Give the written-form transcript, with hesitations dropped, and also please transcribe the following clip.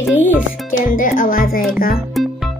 इसके अंदर आवाज आएगा।